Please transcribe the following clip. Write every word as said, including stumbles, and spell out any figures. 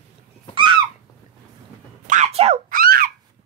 Ah! Got you! Ah!